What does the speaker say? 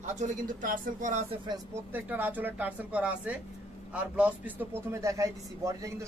আঁচলে কিন্তু টার্সেল করা আছে ফ্রেন্ডস, প্রত্যেকটার আঁচলে টার্সেল করা আছে। আর ব্লাউজ পিস তো প্রথমে দেখাই দিছি। বডিটা কিন্তু